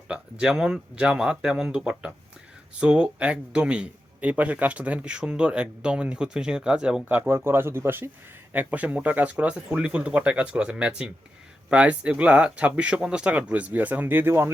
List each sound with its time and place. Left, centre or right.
0.1 s speech: centre
7.1 s speech: right
8.5 s speech: right